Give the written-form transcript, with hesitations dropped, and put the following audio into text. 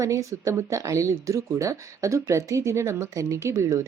ಮನೆಯ ಸುತ್ತಮುತ್ತ ಅಳಿಲಿದ್ರೂ ಕೂಡ ಅದು ಪ್ರತಿದಿನ ನಮ್ಮ ಕಣ್ಣಿಗೆ ಬೀಳೋದಿಲ್ಲ.